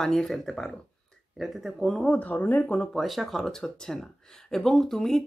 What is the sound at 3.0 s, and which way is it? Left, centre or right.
Speech, centre.